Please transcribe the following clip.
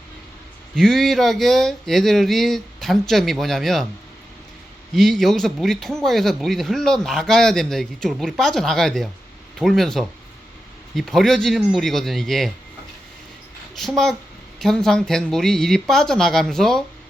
유일하게 얘들이 단점이 뭐냐면 이 여기서 물이 통과해서 물이 흘러나가야 됩니다. 이쪽으로 물이 빠져나가야 돼요. 돌면서 이 버려지는 물이거든요. 이게 수막 현상 된 물이 이리 빠져나가면서.